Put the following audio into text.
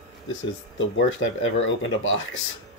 This is the worst I've ever opened a box.